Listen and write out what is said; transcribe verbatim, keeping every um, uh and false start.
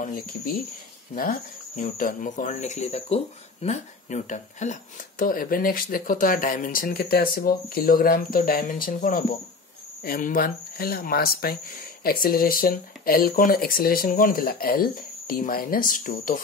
ଲେଖିବି ନା ନ୍ୟୁଟନ। ମୁଁ କ'ଣ ଲେଖିଲି ତାକୁ ନା ନ୍ୟୁଟନ ହେଲା। ତ ଏବେ ନେକ୍ସଟ ଦେଖ ତ, ଡାଇମେନସନ କେତେ ଆସିବ? କିଲୋଗ୍ରାମ। ତ ଡାଇମେନସନ କ'ଣ ହବ? ଏମ୍ ୱାନ୍ ହେଲା ମାସ୍ ପାଇଁ। ଏକ୍ସିଲରେସନ ଏଲ୍ କ'ଣ? ଏକ୍ସିଲରେସନ କ'ଣ ଥିଲା? L T minus two. ତ।